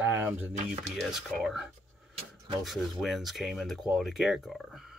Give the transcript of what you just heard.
Times in the UPS car. Most of his wins came in the Quality Care car.